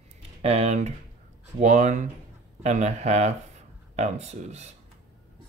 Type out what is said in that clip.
And 1.5 ounces.